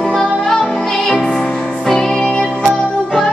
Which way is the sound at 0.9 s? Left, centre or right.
Centre.